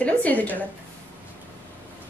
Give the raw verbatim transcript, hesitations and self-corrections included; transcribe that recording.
ചെയ്തിട്ടുള്ളത്.